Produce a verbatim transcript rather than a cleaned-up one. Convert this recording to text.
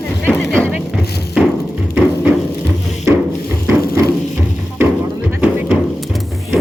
పెట్టు.